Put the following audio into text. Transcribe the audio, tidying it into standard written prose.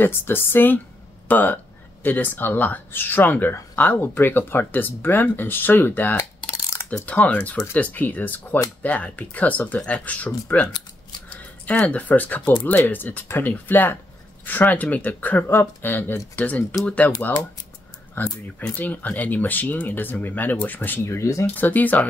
It's the same, but it is a lot stronger. I will break apart this brim and show you that the tolerance for this piece is quite bad because of the extra brim. And the first couple of layers, it's printing flat, trying to make the curve up, and it doesn't do it that well on 3D printing on any machine. It doesn't really matter which machine you're using. So these are